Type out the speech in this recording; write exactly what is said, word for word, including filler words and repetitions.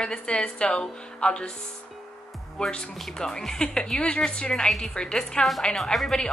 This is, so I'll just, we're just gonna keep going. Use your student I D for discounts. I know everybody